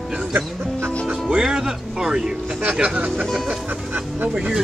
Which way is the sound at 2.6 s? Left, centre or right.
Right.